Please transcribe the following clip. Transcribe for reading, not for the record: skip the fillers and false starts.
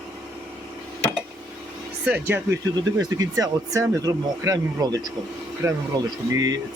Все, дякую, що додивились до кінця. Оце ми зробимо окремим роличком. Окремим роличком. І